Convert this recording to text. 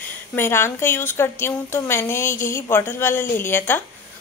मेहरान का यूज़ करती हूँ तो मैंने यही बॉटल वाला ले लिया था।